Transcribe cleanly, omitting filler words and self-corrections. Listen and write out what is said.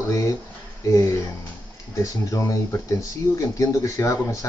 De síndrome hipertensivo, que entiendo que se va a comenzar.